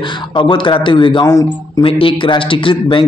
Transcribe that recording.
अवगत कराते हुए गांव में एक राष्ट्रीयकृत बैंक।